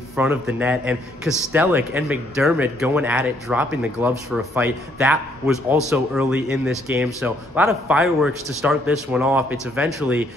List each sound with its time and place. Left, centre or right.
0.1 s a man's voice: centre